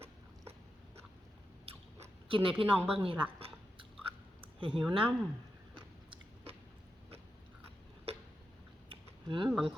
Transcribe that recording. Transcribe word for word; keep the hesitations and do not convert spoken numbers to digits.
กินในพี่น้องเบื้องนี่ล่ะ ให้หิวน้ำ อืมบาง